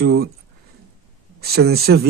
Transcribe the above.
Chu.